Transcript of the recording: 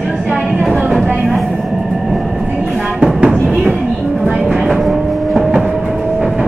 乗車ありがとうございます。次は知立に停まります。